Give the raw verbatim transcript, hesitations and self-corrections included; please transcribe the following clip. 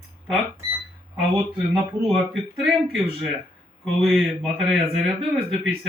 Так? А от напруга підтримки вже, коли батарея зарядилась до п'ятдесяти.